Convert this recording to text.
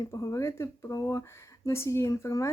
Поговорити про носії інформації.